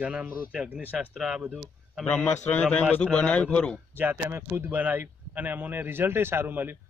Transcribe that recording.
ઘનામૃત, અગ્નિશાસ્ત્ર, આ બધું બ્રહ્માસ્ત્ર તમે બધું બનાવ્યું ખરું? જાતે અમે ખુદ બનાવ્યું અને અમને રિઝલ્ટ સારું મળ્યું.